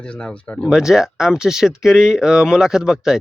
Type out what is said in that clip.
नाही ऊस काढले. म्हणजे आमचे शेतकरी मुलाखत बघतायत.